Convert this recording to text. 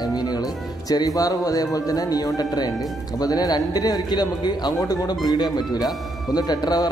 മീനുകൾ. ചെറിയ ബാറും അതേപോലെ തന്നെ നിയോൺ ടെട്രയുണ്ട്. അപ്പോൾ ഇതിനെ രണ്ടിനെ ഒരിക്കലും നമുക്ക് അങ്ങോട്ടും ഇങ്ങോട്ടും ബ്രീഡ് ചെയ്യാൻ പറ്റൂല. ഒന്ന് ടെട്ര.